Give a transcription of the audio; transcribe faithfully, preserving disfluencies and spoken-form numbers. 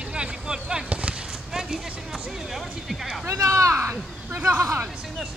Tranqui, Paul, tranqui. Tranqui, que ese no sirve, a ver si te cagás. ¡Penal! ¡Penal! Ese no sirve.